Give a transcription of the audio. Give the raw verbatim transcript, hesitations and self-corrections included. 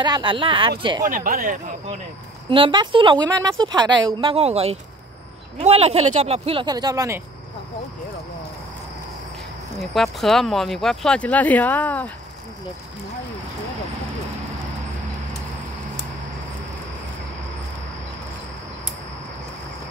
อะไรอาเจ เนบ้าสู้เราวิมันมาสู้ผักได้บ้าก็ก่อย บัวเราแค่เราจับเราพื้นเราแค่เราจับเราเนี่ย มีว่าเพิ่มหมอมีว่าพลอดจะละเลยอ่ะ。